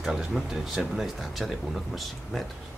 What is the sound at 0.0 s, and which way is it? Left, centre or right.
Speech, centre.